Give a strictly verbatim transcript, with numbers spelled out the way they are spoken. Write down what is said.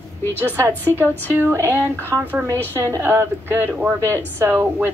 We just had SECO two and confirmation of good orbit. So with